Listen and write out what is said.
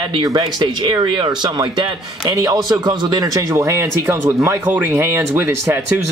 Add to your backstage area or something like that. And he also comes with interchangeable hands. He comes with mic holding hands with his tattoos.